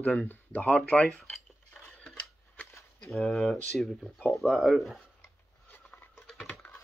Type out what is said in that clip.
The hard drive. See if we can pop that out.